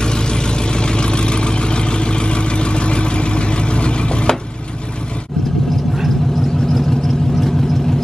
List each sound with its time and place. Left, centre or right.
0.0 s vehicle: left